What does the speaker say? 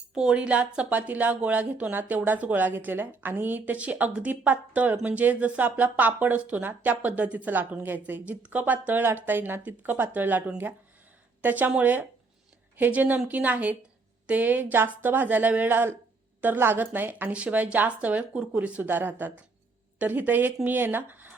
पोळीला चपातीला गोळा घेतो ना तेवढाच गोळा घेतलेला आहे आणि त्याची अगदी पातळ, म्हणजे जसं आपला पापड असतो ना त्या पद्धतीचं लाटून घ्यायचं आहे. जितकं पातळ लाटता येईल ना तितकं पातळ लाटून घ्या. त्याच्यामुळे हे जे नमकीन आहेत ते जास्त भाजायला वेळ तर लागत नाही आणि शिवाय जास्त वेळ कुरकुरीतसुद्धा राहतात. तर इथं एक मी आहे ना.